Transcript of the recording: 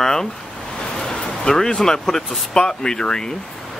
Around. The reason I put it to spot metering